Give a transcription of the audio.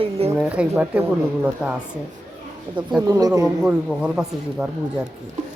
খাইবার টেবুলগুলোটা আছে। কোনো রকম গরিব হল বাঁচি যাবার বুঝ আর কি।